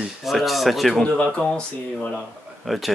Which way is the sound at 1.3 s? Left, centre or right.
Centre.